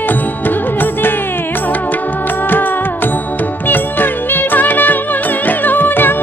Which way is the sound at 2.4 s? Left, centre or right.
Left.